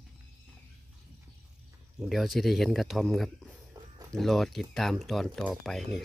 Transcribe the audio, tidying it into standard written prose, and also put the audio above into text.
เดี๋ยวสิได้เห็นกระท่อมครับ รอติดตามตอนต่อไปนี่